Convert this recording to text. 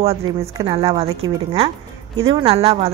or 3 மினிட்ஸ்க்கு நல்லா வதக்கி விடுங்க. இதுவும் நல்லா